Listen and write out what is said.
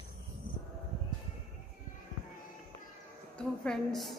तो फ्रेंड्स।